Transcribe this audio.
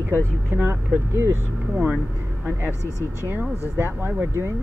Because you cannot produce porn on FCC channels? Is that why we're doing